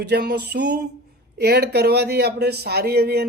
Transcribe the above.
પૂજામાં શું એડ કરવાથી આપણે સારી એવી.